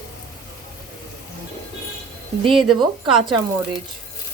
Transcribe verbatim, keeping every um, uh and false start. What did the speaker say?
দিয়ে দেব কাঁচা মরিচ।